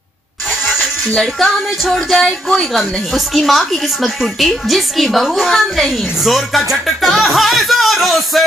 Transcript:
लड़का हमें छोड़ जाए कोई गम नहीं, उसकी माँ की किस्मत फूटी जिसकी बहू हम नहीं। जोर का झटका है जोरों से।